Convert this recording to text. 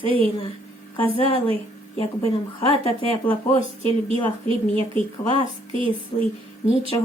Сина. Казали, якби нам хата тепла, постіль біла, хліб м'який, квас кислий, нічого.